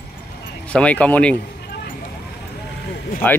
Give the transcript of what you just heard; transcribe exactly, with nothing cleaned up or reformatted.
Sa may Kamuning.